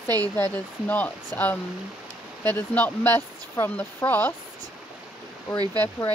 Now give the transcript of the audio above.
See, that is not mist from the frost or evaporation.